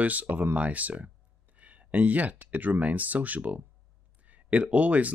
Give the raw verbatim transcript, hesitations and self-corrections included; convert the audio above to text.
Of a miser, and yet it remains sociable. It always.